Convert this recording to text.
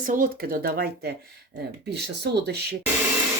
Солодке додавайте більше солодощі.